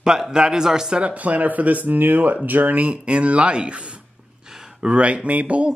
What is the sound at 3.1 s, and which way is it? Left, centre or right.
Speech, right.